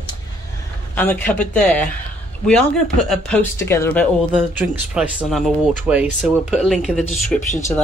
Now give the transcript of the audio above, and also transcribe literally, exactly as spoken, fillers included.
And a cupboard there. We are going to put a post together about all the drinks prices on AmaWaterways, so we'll put a link in the description to that.